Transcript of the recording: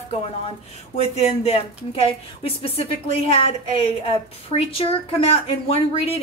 Going on within them. Okay, we specifically had a preacher come out in one reading.